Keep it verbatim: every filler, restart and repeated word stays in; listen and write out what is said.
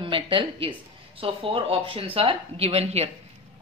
Metal is. So four options are given here.